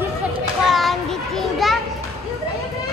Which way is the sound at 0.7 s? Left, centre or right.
Centre.